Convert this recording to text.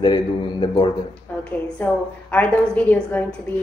That I do in the border. Okay, so are those videos going to be